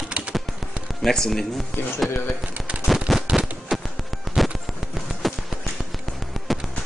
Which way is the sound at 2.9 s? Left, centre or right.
Centre.